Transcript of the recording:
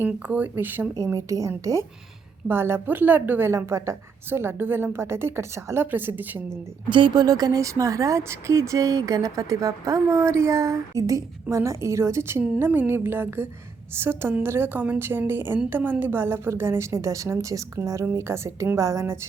ఇంకో విషయం ఏమిటి అంటే బాలాపూర్ లడ్డు వేలంపాట. సో లడ్డు వేలంపాట అయితే ఇక్కడ చాలా ప్రసిద్ధి చెందింది. జై బోలో గణేష్ మహారాజ్ కి జై, గణపతి బప్ప మోరియా. ఇది మన ఈరోజు చిన్న mini blog. So తొందరగా కామెంట్ చేయండి, ఎంతమంది బాలాపూర్ గణేష్ని దర్శనం చేసుకున్నారు, మీకు ఆ సెట్టింగ్ బాగా నచ్చింది.